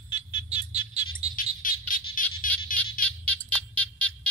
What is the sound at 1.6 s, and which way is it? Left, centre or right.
Bird, left.